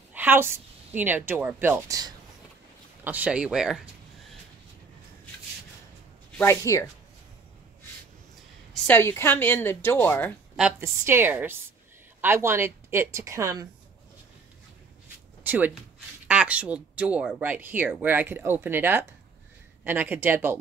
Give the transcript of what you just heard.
house, you know, door built. I'll show you where. Right here. So you come in the door up the stairs. I wanted it to come to an actual door right here where I could open it up and I could deadbolt.